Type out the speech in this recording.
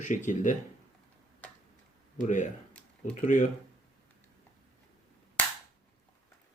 Bu şekilde buraya oturuyor.